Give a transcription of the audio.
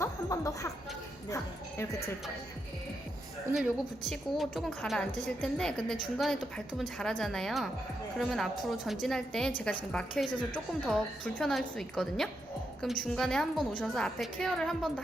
한 번 더 확, 확 이렇게 들 거예요. 오늘 요거 붙이고 조금 가라앉으실 텐데, 근데 중간에 또 발톱은 자라잖아요. 그러면 앞으로 전진할 때 제가 지금 막혀 있어서 조금 더 불편할 수 있거든요. 그럼 중간에 한번 오셔서 앞에 케어를 한 번 더.